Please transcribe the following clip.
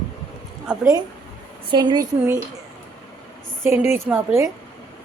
આપણે સેન્ડવિચમાં આપણે.